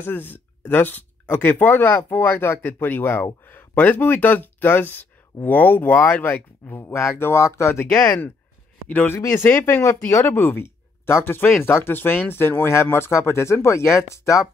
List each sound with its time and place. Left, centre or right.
0.0 s speech: left